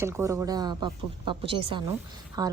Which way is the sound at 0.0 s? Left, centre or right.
Centre.